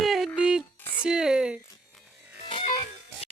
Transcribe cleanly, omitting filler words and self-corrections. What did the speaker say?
দিচ্ছে।